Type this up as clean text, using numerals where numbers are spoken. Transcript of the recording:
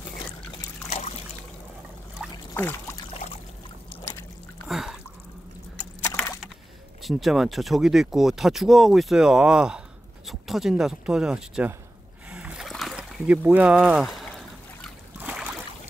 진짜 많죠. 저기도 있고 다 죽어가고 있어요. 아, 속 터진다, 속 터져 진짜. 이게 뭐야.